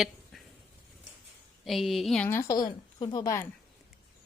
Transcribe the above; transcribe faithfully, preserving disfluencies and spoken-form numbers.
ไอ้อิหยังนะเขาเอิ้นคุณพ่อบ้าน